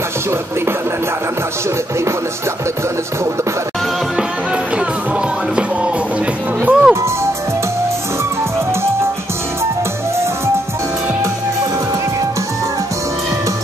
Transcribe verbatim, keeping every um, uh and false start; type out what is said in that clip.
Not sure if they done or not. I'm not sure that they wanna stop. The gun is cold. The blood. Kids on the phone. Woo!